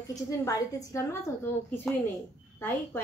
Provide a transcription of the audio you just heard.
কিছুদিন বাড়িতে ছিলাম না তো কিছুই নেই, তাই।